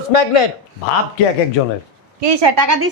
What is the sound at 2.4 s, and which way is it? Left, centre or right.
Speech, right.